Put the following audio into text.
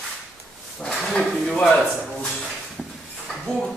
Так, ну и прибивается, получится. Борт.